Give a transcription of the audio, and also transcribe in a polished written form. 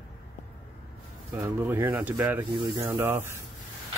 A little here, not too bad, that can easily ground off.